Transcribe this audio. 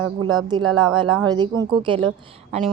गुलाब दिला लावायला, हळदी कुंकू केलं आणि.